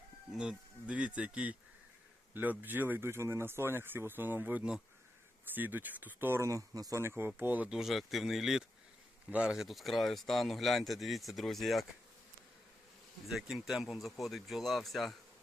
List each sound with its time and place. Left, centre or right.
0.3 s speech: centre; by 6.5 s right
6.5 s speech: right
7.0 s speech: right
7.7 s speech: centre
13.2 s speech: centre